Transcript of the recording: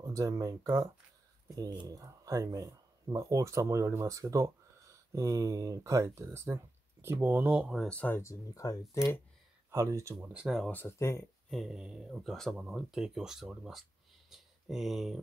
前面か、背面、大きさもよりますけど、変えてですね、希望のサイズに変えて、貼る位置もですね、合わせて、お客様の方に提供しております。